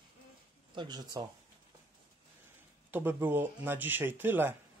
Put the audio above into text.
Także co? To by było na dzisiaj tyle.